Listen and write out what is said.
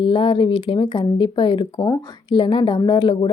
எல்லார் வீட்லேயுமே கண்டிப்பாக இருக்கும். இல்லைன்னா டம்ளரில் கூட.